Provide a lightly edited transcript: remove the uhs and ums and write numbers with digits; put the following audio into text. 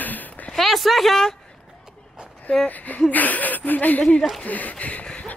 Hij is weg, hè? Nee, ik denk dat niet dat.